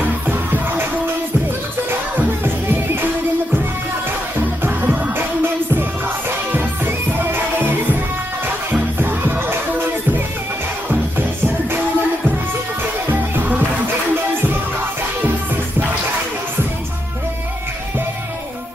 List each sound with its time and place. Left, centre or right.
0.0 s music: right
2.1 s music: right
4.6 s music: right
9.0 s music: right
13.1 s music: right